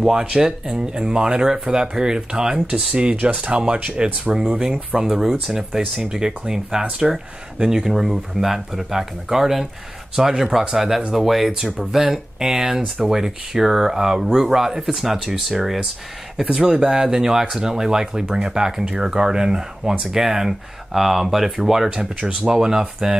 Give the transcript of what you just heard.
Watch it and monitor it for that period of time to see just how much it's removing from the roots, and if they seem to get clean faster, then you can remove from that and put it back in the garden. So hydrogen peroxide, that is the way to prevent and the way to cure root rot if it's not too serious. If it's really bad, then you'll accidentally likely bring it back into your garden once again. But if your water temperature is low enough, then